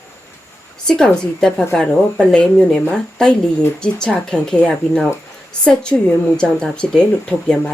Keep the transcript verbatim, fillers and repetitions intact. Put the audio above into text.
စစ်ကောင်စီတပ်ဘက်ကတော့ပလဲမြို့နယ်မှာတိုက်လေယာဉ်ပစ်ချခံခဲ့ရပြီးနောက်စက်ချွတ်ယွင်းမှုကြောင့်သာဖြစ်တယ်လို့ထုတ်ပြန်ပါ